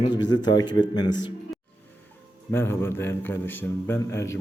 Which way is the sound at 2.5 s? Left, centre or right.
Centre.